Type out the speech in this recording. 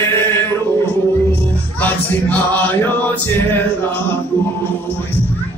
Веру, Максимаю.